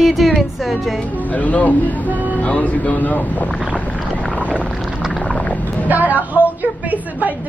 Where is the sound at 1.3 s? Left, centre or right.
Left.